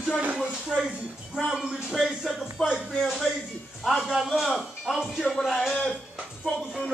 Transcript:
Journey was crazy. Grind really paid, sacrifice, being lazy. I got love. I don't care what I have. Focus on.